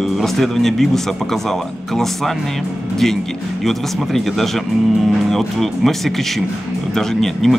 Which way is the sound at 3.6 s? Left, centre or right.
Centre.